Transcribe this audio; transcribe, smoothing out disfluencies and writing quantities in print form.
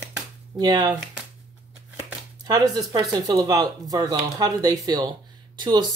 Yeah. How does this person feel about Virgo? How do they feel? Two of